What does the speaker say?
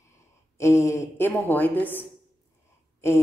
Hemorroidas.